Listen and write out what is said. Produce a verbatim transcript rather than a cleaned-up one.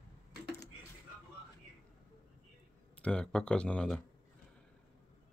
Так, показано надо.